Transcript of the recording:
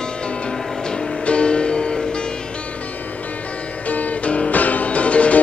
(no speech)